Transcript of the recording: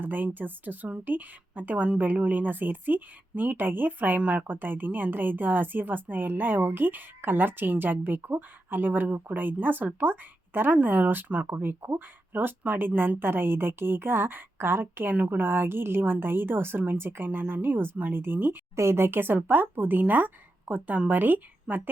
ಅರ್ಧ ಇಂಚಷ್ಟು ಶುಂಠಿ ಮತ್ತು ಒಂದು ಬೆಳ್ಳುಳ್ಳಿನ ಸೇರಿಸಿ ನೀಟಾಗಿ ಫ್ರೈ ಮಾಡ್ಕೊತಾ ಇದ್ದೀನಿ. ಅಂದರೆ ಇದು ಹಸಿ ವಾಸನೆ ಎಲ್ಲ ಹೋಗಿ ಕಲರ್ ಚೇಂಜ್ ಆಗಬೇಕು. ಅಲ್ಲಿವರೆಗೂ ಕೂಡ ಇದನ್ನ ಸ್ವಲ್ಪ ಈ ಥರ ರೋಸ್ಟ್ ಮಾಡ್ಕೋಬೇಕು. ರೋಸ್ಟ್ ಮಾಡಿದ ನಂತರ ಇದಕ್ಕೆ ಈಗ ಖಾರಕ್ಕೆ ಅನುಗುಣವಾಗಿ ಇಲ್ಲಿ ಒಂದು 5 ಹಸಿರು ಮೆಣಸಿನ್ಕಾಯಿನ ನಾನು ಯೂಸ್ ಮಾಡಿದ್ದೀನಿ. ಮತ್ತು ಇದಕ್ಕೆ ಸ್ವಲ್ಪ ಪುದೀನ, ಕೊತ್ತಂಬರಿ ಮತ್ತು.